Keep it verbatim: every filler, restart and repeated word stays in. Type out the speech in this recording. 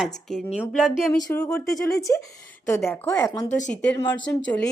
আজকের নিউ ব্লগটি আমি শুরু করতে চলেছি। তো দেখো, এখন তো শীতের মরশুম চলেই।